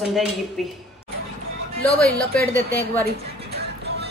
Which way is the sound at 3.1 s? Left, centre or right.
Right.